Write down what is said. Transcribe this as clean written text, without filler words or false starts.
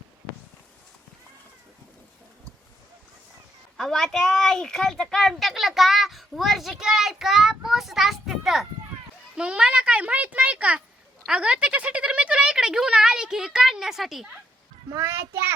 अहो, आता ही खालचं काढून टाकलं का वरचे केळ आहेत का पोसत असते तर. मग मला काय माहित नाही का? अगं, त्याच्यासाठी तर मी तुला इकडे घेऊन आले की हे काढण्यासाठी. माया त्या.